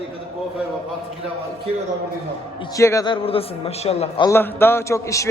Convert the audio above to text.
Yıkadık, kuaför var, Fatih Giren var. 2'ye kadar buradayım abi. 2'ye kadar buradasın maşallah. Allah daha çok iş.